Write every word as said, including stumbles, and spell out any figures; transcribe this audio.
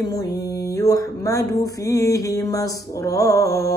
يحمد فيه مسرا.